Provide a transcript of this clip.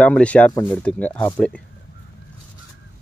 Family share பண்ணி எடுத்துக்கங்க அப்படியே.